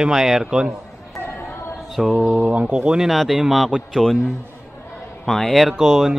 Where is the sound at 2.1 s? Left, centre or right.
Centre.